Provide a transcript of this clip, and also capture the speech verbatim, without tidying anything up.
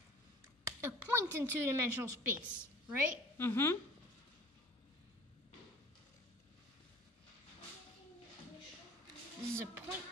A point in two-dimensional space, right? Mm-hmm. This is a point.